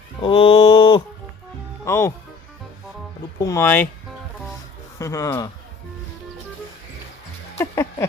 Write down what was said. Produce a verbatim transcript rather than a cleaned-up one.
โอ้ เอา ดูพุงหน่อย